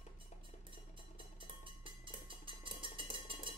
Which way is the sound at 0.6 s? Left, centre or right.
Right.